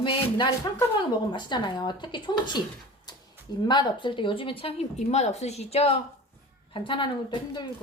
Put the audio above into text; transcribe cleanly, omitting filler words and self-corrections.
봄에 미나리 상큼하게 먹으면 맛있잖아요. 특히 초무침. 입맛 없을 때 요즘에 참 입맛 없으시죠? 반찬하는 것도 힘들고.